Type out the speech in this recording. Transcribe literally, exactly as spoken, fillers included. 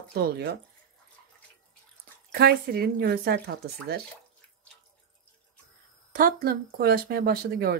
Oluyor. Kayseri'nin yöresel tatlısıdır. Tatlım koyulaşmaya başladı gördüğünüz.